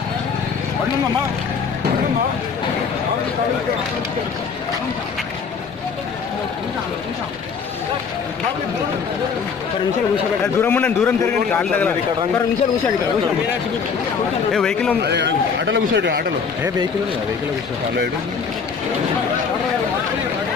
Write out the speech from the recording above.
దూరం ఉండండి, దూరం తిరగండి, గాలి తగలాలి. ఏ వెహికల్ ఉంది, ఆటోలో కూర్చోండి, ఆటోలో. ఏ వెహికల్ ఉంది, వెహికల్ కూర్చోండి.